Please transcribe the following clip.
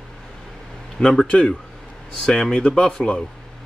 Number 2, Sammy the Buffalo.